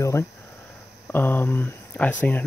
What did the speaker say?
Building. I seen an